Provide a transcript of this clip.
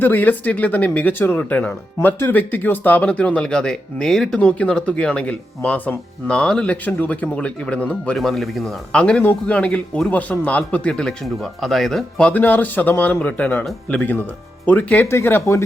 ഇത് റിയൽ എസ്റ്റേറ്റിലെ തന്നെ മികച്ചൊരു റിട്ടേൺ ആണ്. മറ്റൊരു വ്യക്തിക്കോ സ്ഥാപനത്തിനോ നൽകാതെ നേരിട്ട് നോക്കി നടത്തുകയാണെങ്കിൽ മാസം 4 ലക്ഷം രൂപയ്ക്ക് മുകളിൽ ഇവിടെ നിന്നും വരുമാനം ലഭിക്കുന്നതാണ്. അങ്ങനെ നോക്കുകയാണെങ്കിൽ ഒരു വർഷം 48 ലക്ഷം രൂപ, അതായത് 16% റിട്ടേൺ ആണ് ലഭിക്കുന്നത്. ഒരു care taker appoint.